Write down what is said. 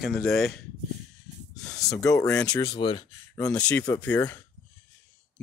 In the day, some goat ranchers would run the sheep up here.